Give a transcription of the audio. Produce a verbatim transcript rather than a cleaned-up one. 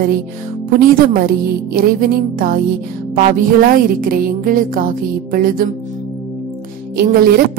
புனித மரியே, இறைவனின் தாயே, பாவிகளாயிருக்கிற எங்களுக்காக இப்பொழுதும் எங்கள் இறப்பின்.